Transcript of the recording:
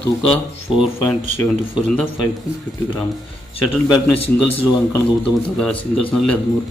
ತೂಕ 4.74ರಿಂದ 5.50 gram. Shuttle badminton singles ಇರುವ ಅಂಕಣದ ಉದ್ದ ಮತ್ತು ಅಗಲ ಸಿಂಗಲ್ಸ್ನಲ್ಲಿ 13.